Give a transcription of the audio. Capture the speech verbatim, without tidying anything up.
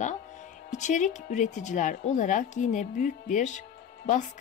İçerik üreticiler olarak yine büyük bir baskı.